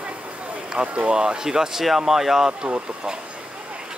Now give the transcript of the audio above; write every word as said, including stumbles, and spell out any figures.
あとは東山屋島とか。